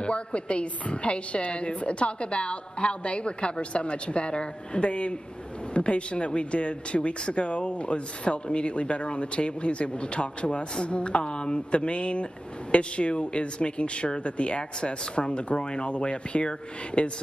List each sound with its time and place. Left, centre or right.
0.0 s speech: left